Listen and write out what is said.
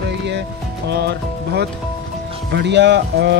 रही है और बहुत बढ़िया।